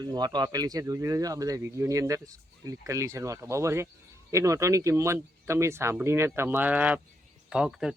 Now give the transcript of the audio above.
નોટો આપેલી છે, જોઈ લેજો. આ બધા વિડીયોની અંદર ક્લિક કરેલી છે નોટો, બરાબર છે. એ નોટોની કિંમત તમે સાંભળીને તમારા ફક્ત.